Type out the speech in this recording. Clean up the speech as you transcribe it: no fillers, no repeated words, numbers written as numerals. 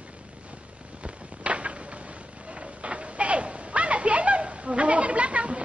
Mana si Elon? Adanya di belakang.